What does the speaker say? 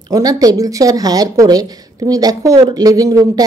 ওনার table chair higher করে তুমি দেখো ওর লিভিং রুমটা।